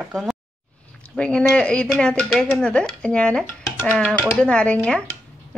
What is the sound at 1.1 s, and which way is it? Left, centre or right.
A woman's voice, centre.